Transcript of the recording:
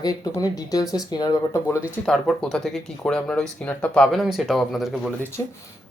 আগে একটুখানি ডিটেলসে স্ক্রিনার ব্যাপারটা বলে দিচ্ছি, তারপর কোথা থেকে কী করে আপনারা ওই স্ক্রিনারটা পাবেন আমি সেটাও আপনাদেরকে বলে দিচ্ছি।